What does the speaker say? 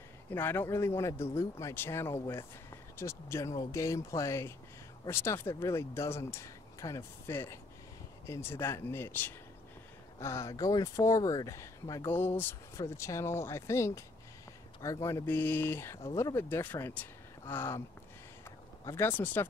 You know, I don't really want to dilute my channel with just general gameplay or stuff that really doesn't kind of fit into that niche. Going forward, my goals for the channel, I think, are going to be a little bit different. I've got some stuff